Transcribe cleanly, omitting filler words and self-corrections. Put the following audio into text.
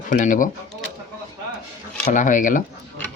খুলে নেব। খোলা হয়ে গেল।